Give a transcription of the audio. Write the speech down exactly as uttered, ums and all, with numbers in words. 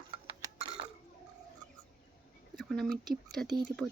এখন আমি টিপটা দিয়ে দিব।